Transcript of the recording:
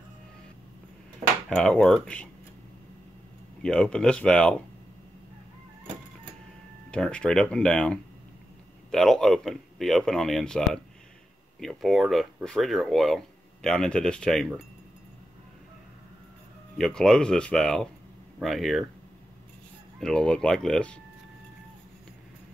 How it works, you open this valve, turn it straight up and down. That'll open, be open on the inside. You'll pour the refrigerant oil down into this chamber. You'll close this valve right here. It'll look like this.